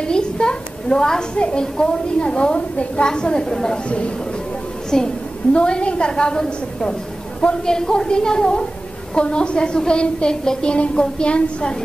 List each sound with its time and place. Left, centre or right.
0.0 s a woman's voice: centre
4.9 s a woman's voice: centre